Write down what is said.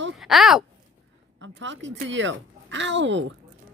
Ow! I'm talking to you. Ow!